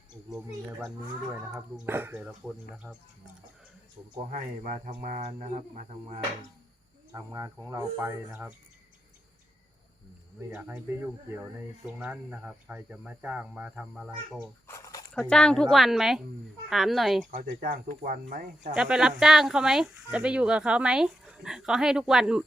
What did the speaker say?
อบรมในวันนี้ด้วยนะครับลูกน้องแต่ละคนนะครับ ผมก็ให้มาทำงานนะครับ มาทำงาน ทำงานของเราไปนะครับ ไม่อยากให้ไปยุ่งเกี่ยวในตรงนั้นนะครับ ใครจะมาจ้างมาทำอะไรก็ เขาจ้างทุกวันไหม อืม ถามหน่อย เขาจะจ้างทุกวันไหมถ้า จะไปรับจ้างเขาไหม จะไปอยู่กับเขาไหม เขาให้ทุกวัน